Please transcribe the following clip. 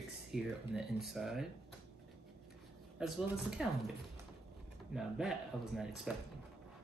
Here on the inside, as well as the calendar. Now that I was not expecting.